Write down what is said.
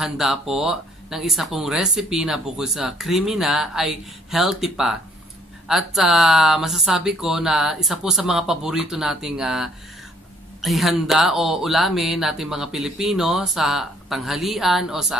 Handa po ng isa pong recipe na bukod sa creamy na ay healthy pa. At masasabi ko na isa po sa mga paborito nating ay handa o ulamin nating mga Pilipino sa tanghalian o sa